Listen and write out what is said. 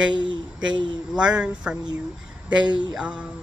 They learn from you. They